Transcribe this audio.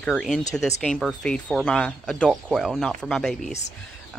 Into this Gamebird feed for my adult quail, not for my babies.